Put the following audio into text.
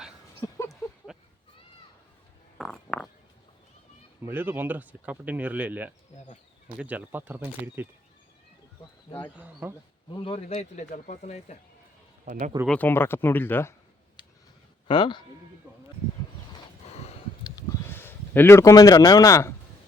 ಮಳೆದು ಬಂದ್ರೆ ಸಿಕ್ಕಾಪಟ್ಟೆ ನೀರ್ಲೇ ಇಲ್ಲ. ಹಂಗೆ ಜಲಪಾತ ಹರ್ದಂಗೆ ಹರಿತೈತಿ. ಮುಂದೋರ್ ಇದೈತಿಲ್ಲ, ಜಲಪಾತನ ಐತೆ. ಅದನ್ನ ಕುರಿಗಳು ತೊಗೊಂಬರಕತ್ ನೋಡಿಲ್ದ. ಹಾಂ, ಎಲ್ಲಿ ಹಿಡ್ಕೊಂಬಂದ್ರಿ ಅಣ್ಣ ಇವನ?